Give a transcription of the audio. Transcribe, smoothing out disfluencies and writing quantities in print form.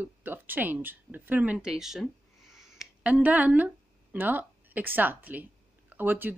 of change, the fermentation. And then, no, exactly what you